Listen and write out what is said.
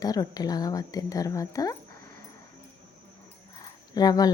రొట్టెలాగా వత్తిన తర్వాత రవ్వ.